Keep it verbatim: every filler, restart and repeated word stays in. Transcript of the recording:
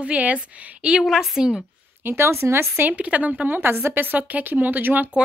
O viés e o lacinho. Então, assim, não é sempre que tá dando pra montar. Às vezes a pessoa quer que monta de uma cor.